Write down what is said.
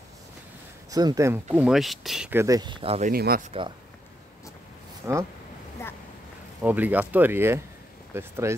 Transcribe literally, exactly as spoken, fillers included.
Suntem cu măști, că de a venit masca. A? Da. Obligatorie pe străzi.